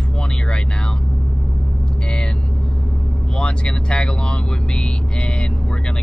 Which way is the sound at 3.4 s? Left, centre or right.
Left.